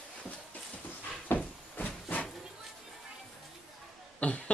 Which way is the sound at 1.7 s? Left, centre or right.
Left.